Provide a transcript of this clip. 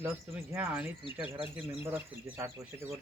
लस तुम्ही घ्या आणि तुमच्या घरात जे मेंबर असतील, जे 60 वर्षाच्या वर.